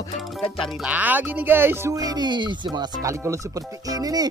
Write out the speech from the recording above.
Kita cari lagi nih guys. Wih, semangat sekali kalau seperti ini nih.